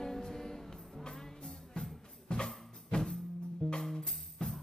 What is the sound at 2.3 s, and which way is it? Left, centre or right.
Music, left.